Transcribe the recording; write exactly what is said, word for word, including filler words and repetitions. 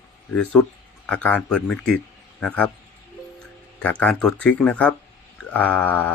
หรือทรุดอาการเปิดมิดกิจนะครับ จากการตรวจเช็คนะครับ อ่า